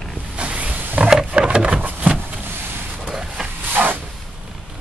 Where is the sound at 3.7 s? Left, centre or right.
Right.